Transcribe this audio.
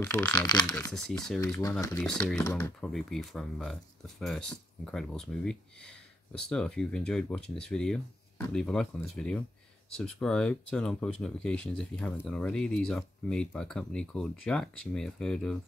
Unfortunately, I didn't get to see Series 1. I believe Series 1 will probably be from the first Incredibles movie. But still, if you've enjoyed watching this video, leave a like on this video, subscribe, turn on post notifications if you haven't done already. These are made by a company called Jakks. You may have heard of